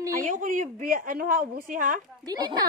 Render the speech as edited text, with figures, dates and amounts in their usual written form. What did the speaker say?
Ayaw ko niyo ano ha, ubusi ha? Dili na.